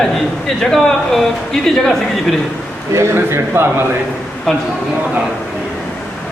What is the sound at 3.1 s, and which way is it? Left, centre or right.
Speech, right.